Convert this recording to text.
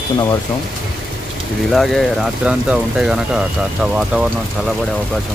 వర్షం ఇది ఇలాగే రాత్రంతా ఉంటే గనక కాస్త వాతావరణం చల్లబడే అవకాశం.